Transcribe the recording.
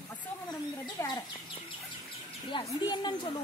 அசோக மரம்ங்கிறது வேற இல்லையா? இது என்னன்னு சொல்லுவோம்.